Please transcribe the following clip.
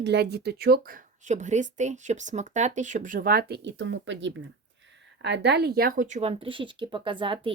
Для діточок, щоб гризти, щоб смоктати, щоб жувати і тому подібне. А далі я хочу вам трішечки показати.